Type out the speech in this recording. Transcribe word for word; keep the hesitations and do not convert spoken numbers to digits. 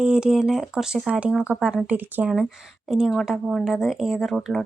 ഏരിയയിലെ കുറച്ച് കാര്യങ്ങളൊക്കെ പറഞ്ഞിട്ടിരിക്കുകയാണ്. ഇനി എങ്ങോട്ടാണ് പോകേണ്ടത്, ഏത് റൂട്ടിലോട്ടാണ്.